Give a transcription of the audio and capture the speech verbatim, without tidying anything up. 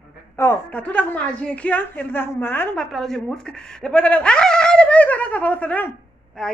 Ó, tá tudo arrumadinho aqui, ó. Eles arrumaram, vai pra aula de música. Depois ela... Ah, depois ela essa roupa, não? Aí.